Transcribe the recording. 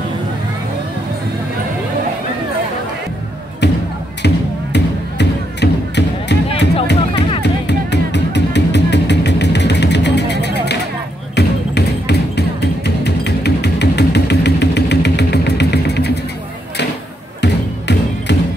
Nghe trống nó khác hẳn đấy.